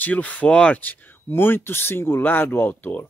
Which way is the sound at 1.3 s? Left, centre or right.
Left.